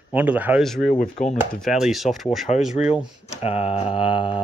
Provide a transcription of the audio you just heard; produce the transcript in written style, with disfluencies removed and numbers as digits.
Onto the hose reel, we've gone with the Valley Softwash hose reel.